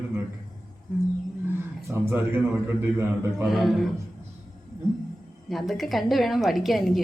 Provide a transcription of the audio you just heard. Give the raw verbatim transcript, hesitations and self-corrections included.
നോക്ക്. സംസാരിക്കാൻ നോക്കിക്കൊണ്ടിരിക്കുന്നതാണ് കേട്ടോ ഇപ്പൊ അതാണ്. അതൊക്കെ കണ്ടു വേണം പഠിക്കാൻ എനിക്ക്.